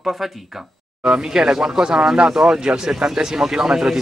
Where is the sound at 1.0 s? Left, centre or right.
Right.